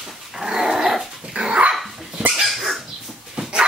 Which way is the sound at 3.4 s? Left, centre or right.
Right.